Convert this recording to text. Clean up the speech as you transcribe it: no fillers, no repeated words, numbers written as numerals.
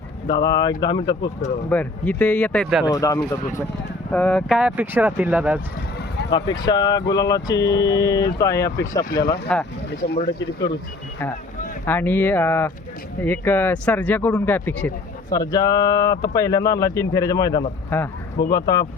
दादा एक 10 मिनिटात पोहोचतोय दादा. बरं, इथे येत आहेत दादा? हो, 10 मिनिटात पोहोचतोय. काय अपेक्षा राहतील दादा आज? अपेक्षा गुलालाचीच आहे अपेक्षा आपल्याला. आणि 100% ती करूच. हा, आणि एक सर्जाकडून काय अपेक्षित? सर्जा आता पहिल्यांदा आणला तीन फेऱ्याच्या मैदानात. बघू आता.